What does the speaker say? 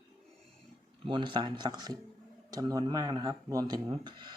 มวลสารศักดิ์สิทธิ์จำนวนมากนะครับ รวมถึง